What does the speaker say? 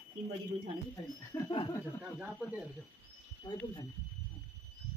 3 बजी रुन्छ कि? जहाँ पनि छैन।